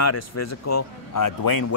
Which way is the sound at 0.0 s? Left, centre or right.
Left.